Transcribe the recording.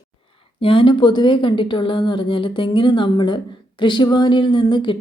ഞാൻ പൊതുവേ കണ്ടിട്ടുള്ളതെന്ന് പറഞ്ഞാൽ തെങ്ങിന് നമ്മൾ കൃഷിഭവനിൽ നിന്ന്.